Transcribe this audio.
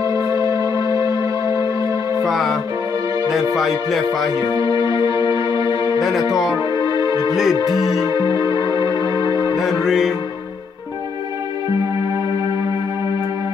Fa, then Fa, you play Fa here. Then at all, you play D, then Re.